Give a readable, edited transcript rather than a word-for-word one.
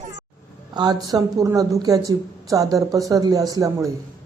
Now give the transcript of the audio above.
आज संपूर्ण धुक्याची चादर पसरली असल्यामुळे.